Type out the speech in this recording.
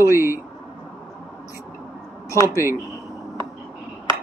Really pumping.